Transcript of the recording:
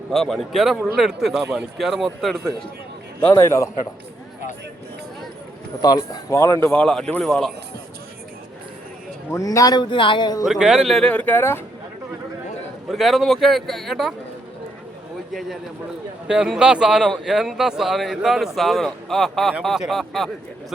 ആ പണിക്കാരെ ഫുള്ള് എടുത്ത്, ഇതാ പണിക്കാരെ മൊത്തം എടുത്ത്. ഇതാണ് അതിൽ അതാ കേട്ടാ. വാളുണ്ട്, വാള, അടിപൊളി വാള. ഒരു കേറില്ലേ? ഒരു കേര, ഒരു കേരൊന്ന് മൊക്കെ കേട്ടാ. എന്താ സാധനം, എന്താ സാധനം, ഇതാണ് സാധനം. ആ.